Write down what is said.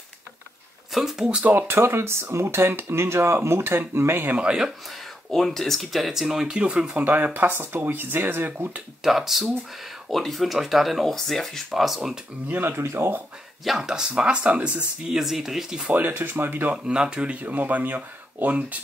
5 Booster Turtles Mutant Ninja Mutant Mayhem Reihe. Und es gibt ja jetzt den neuen Kinofilm, von daher passt das, glaube ich, sehr, sehr gut dazu. Und ich wünsche euch da dann auch sehr viel Spaß und mir natürlich auch. Ja, das war's dann. Es ist, wie ihr seht, richtig voll der Tisch mal wieder. Natürlich immer bei mir. Und